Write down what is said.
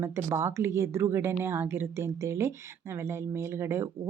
ಮತ್ತು ಬಾಗಿಲಿಗೆ ಎದುರುಗಡೆನೇ ಆಗಿರುತ್ತೆ ಅಂತೇಳಿ ನಾವೆಲ್ಲ ಇಲ್ಲಿ ಮೇಲ್ಗಡೆ.